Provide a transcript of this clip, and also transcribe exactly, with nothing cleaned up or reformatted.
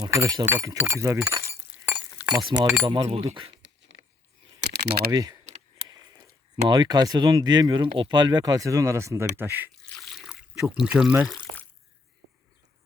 Arkadaşlar bakın çok güzel bir masmavi damar bulduk. Mavi. Mavi kalsedon diyemiyorum. Opal ve kalsedon arasında bir taş. Çok mükemmel.